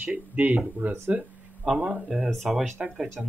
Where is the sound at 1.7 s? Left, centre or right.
Centre.